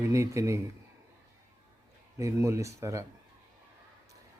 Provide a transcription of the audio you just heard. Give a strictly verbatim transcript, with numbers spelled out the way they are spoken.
అవినీతిని నిర్మూలిస్తారా?